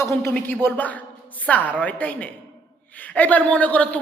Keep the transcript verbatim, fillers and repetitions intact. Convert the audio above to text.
তখন তুমি কি বলবা? স্যার হয়, তাই না? এবার মনে করো।